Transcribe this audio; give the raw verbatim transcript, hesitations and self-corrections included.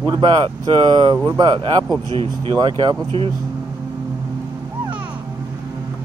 What about uh, what about apple juice? Do you like apple juice?